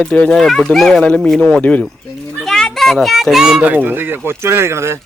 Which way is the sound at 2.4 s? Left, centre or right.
Centre.